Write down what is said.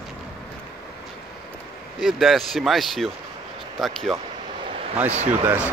E desce mais fio. Tá aqui, ó. Mais fio desce.